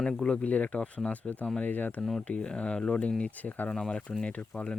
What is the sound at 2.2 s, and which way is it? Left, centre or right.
Speech, centre.